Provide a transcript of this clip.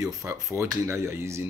Your 4G that you are using.